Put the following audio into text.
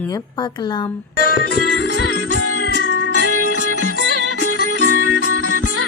பார்க்கலாம்.